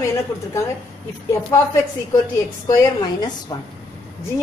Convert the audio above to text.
என்ன கொடுத்துருக்காங்க? If f of x equal to x square minus 1, g.